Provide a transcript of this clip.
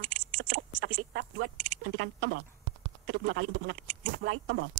Statistik tab 2. Hentikan tombol. Ketuk dua kali untuk mengaktif. Mulai tombol.